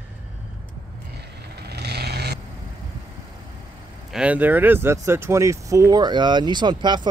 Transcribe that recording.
And there it is. That's the 24 Nissan Pathfinder.